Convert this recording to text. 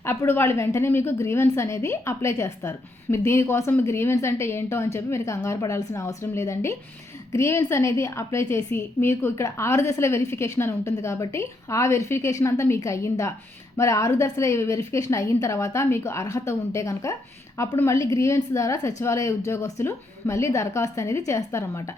అప్పుడు వాళ్ళు వెంటనే మీకు గ్రీవెన్స్ అనేది అప్లై చేస్తారు. మీరు దీనికోసం గ్రీవెన్స్ అంటే ఏంటో అని చెప్పి మీరు కంగారు పడాల్సిన అవసరం లేదండి. గ్రీవెన్స్ అనేది అప్లై చేసి మీకు ఇక్కడ 6 దశల వెరిఫికేషన్ అని ఉంటుంది కాబట్టి ఆ వెరిఫికేషన్ అంతా మీకు అయ్యిందా, మరి 6 దశల వెరిఫికేషన్ అయిన తర్వాత మీకు అర్హత ఉంటే కనుక అప్పుడు మళ్ళీ గ్రీవెన్స్ ద్వారా సచివాలయ ఉద్యోగస్తులు మళ్ళీ దరఖాస్తు అనేది చేస్తారన్నమాట.